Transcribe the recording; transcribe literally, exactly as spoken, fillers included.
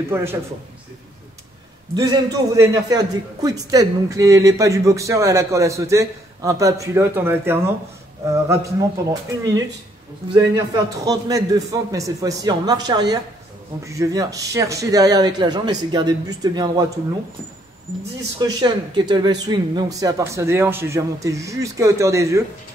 Épaules à chaque fois. Deuxième tour, vous allez venir faire des quick steps, donc les, les pas du boxeur à la corde à sauter, un pas puis l'autre en alternant euh, rapidement pendant une minute. Vous allez venir faire trente mètres de fente, mais cette fois-ci en marche arrière. Donc je viens chercher derrière avec la jambe et c'est de garder le buste bien droit tout le long. dix Russian kettlebell swing, donc c'est à partir des hanches et je vais monter jusqu'à hauteur des yeux.